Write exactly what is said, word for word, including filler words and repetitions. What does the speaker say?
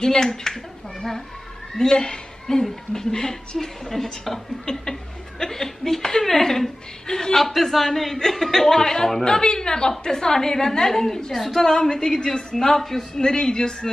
Dinle. Türkiye'de mi kaldın ha? Dile. Ne? Şimdi Bitti mi? Abdesthaneydi. O hayatta bilmem abdesthaneyi ben nereden bileceğim? Sultanahmet'e gidiyorsun. Ne yapıyorsun? Nereye gidiyorsun?